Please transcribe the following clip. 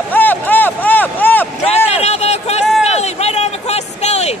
Up, up, up, up. Drive that elbow across his belly. Right arm across his belly.